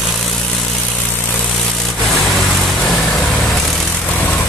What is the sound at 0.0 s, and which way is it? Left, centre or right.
Vehicle, centre.